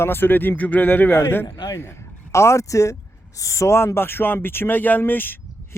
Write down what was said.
Sana söylediğim gübreleri verdin. Aynen. Artı soğan bak şu an biçime gelmiş.